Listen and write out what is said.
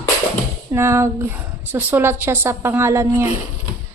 Nagsusulat siya sa pangalan niya.